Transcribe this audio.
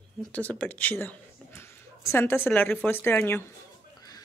Está súper chida. Santa se la rifó este año.